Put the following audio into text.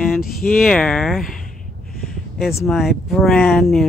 And here is my brand new